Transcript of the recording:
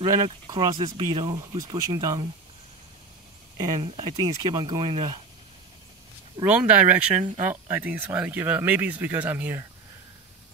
Ran across this beetle who's pushing down, and I think it's keep on going the wrong direction. Oh, I think it's finally given up. Maybe it's because I'm here.